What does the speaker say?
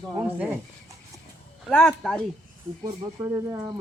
કોણ છે? લા તારી. ઉપર બતડે.